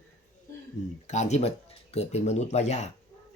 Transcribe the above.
การที่มาเกิดเป็นมนุษย์ว่ายาก